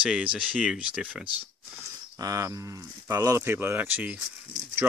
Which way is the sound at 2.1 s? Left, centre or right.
Right.